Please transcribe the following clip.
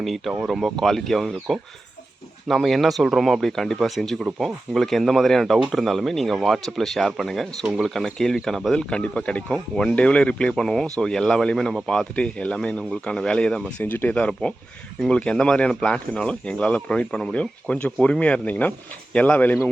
நீட்டாகவும் ரொம்ப குவாலிட்டியாகவும் இருக்கும். நம்ம என்ன சொல்கிறோமோ அப்படி கண்டிப்பாக செஞ்சு கொடுப்போம். உங்களுக்கு எந்த மாதிரியான டவுட் இருந்தாலுமே நீங்கள் வாட்ஸ்அப்பில் ஷேர் பண்ணுங்கள். ஸோ உங்களுக்கான கேள்விக்கான பதில் கண்டிப்பாக கிடைக்கும். ஒன் டேவில் ரிப்ளை பண்ணுவோம். ஸோ எல்லா வேலையுமே நம்ம பார்த்துட்டு எல்லாமே உங்களுக்கான வேலையை தான் நம்ம செஞ்சுட்டே தான் இருப்போம். உங்களுக்கு எந்த மாதிரியான பிளான் வேணாலும் எங்களால் ப்ரொவைட் பண்ண முடியும். கொஞ்சம் பொறுமையாக இருந்தீங்கன்னா எல்லா வேலையுமே.